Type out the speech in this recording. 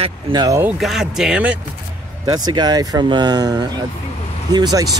No, god damn it. That's the guy from, he was like.